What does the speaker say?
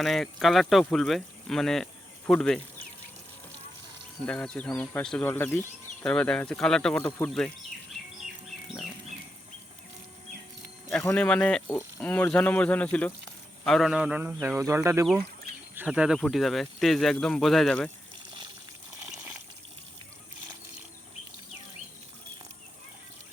মানে কালারটাও ফুলবে, মানে ফুটবে। দেখাচ্ছি, থামো, ফার্স্টে জলটা দিই, তারপরে দেখাচ্ছি কালারটা কত ফুটবে। দেখো। এখনই মানে মোরঝানো মোরঝানো ছিল, আওড়ানো আওড়ানো। দেখো জলটা দেবো, সাথে সাথে ফুটে যাবে, তেজ একদম বোঝাই যাবে।